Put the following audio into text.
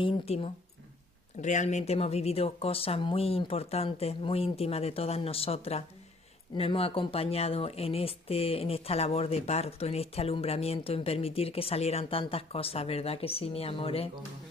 Íntimo. Realmente hemos vivido cosas muy importantes, muy íntimas de todas nosotras. Nos hemos acompañado en esta labor de parto, en este alumbramiento, en permitir que salieran tantas cosas, ¿verdad que sí, mis amores?